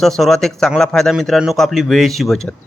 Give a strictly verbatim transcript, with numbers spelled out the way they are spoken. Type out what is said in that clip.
सर्वात एक चांगला फायदा मित्रांनो का आपली वेळेची बचत.